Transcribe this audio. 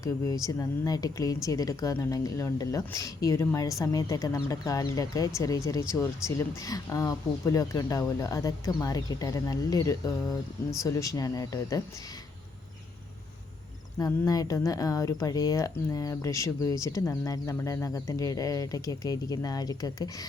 ഉപയോഗിച്ച് നന്നായിട്ട് ക്ലീൻ ചെയ്തെടുക്കുക എന്നുണ്ടെങ്കിലുണ്ടല്ലോ, ഈ ഒരു മഴ സമയത്തൊക്കെ നമ്മുടെ കാലിലൊക്കെ ചെറിയ ചെറിയ ചൊറിച്ചിലും പൂപ്പലും ഒക്കെ ഉണ്ടാവുമല്ലോ, അതൊക്കെ മാറിക്കിട്ടാൻ നല്ലൊരു സൊല്യൂഷനാണ് കേട്ടോ ഇത്. നന്നായിട്ടൊന്ന് ആ ഒരു പഴയ ബ്രഷ് ഉപയോഗിച്ചിട്ട് നന്നായിട്ട് നമ്മുടെ നഖത്തിന്റെ ഇടയ്ക്കൊക്കെ ഇരിക്കുന്ന അഴുക്കൊക്കെ.